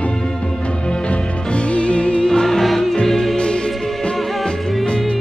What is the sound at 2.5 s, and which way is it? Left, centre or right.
Music, centre.